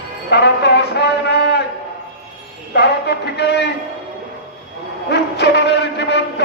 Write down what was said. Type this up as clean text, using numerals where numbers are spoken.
তারা তো অসহায় নাই, তারা তো ঠিকই উচ্চমানের জীবন।